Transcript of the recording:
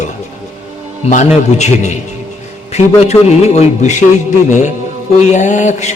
মানে বুঝিনি। ফি বছরই ওই বিশেষ দিনে ওই এক।